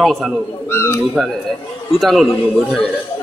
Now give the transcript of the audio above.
အောင်ဆန်းတို့လူမျိုးမွေးဖွားခဲ့တယ်။ဦးသန့်တို့လူမျိုးမွေးထွက်ခဲ့တယ်။